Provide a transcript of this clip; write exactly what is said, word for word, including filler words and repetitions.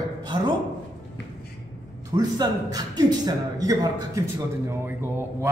바로 돌산 갓김치잖아요. 이게 바로 갓김치거든요. 이거. 와.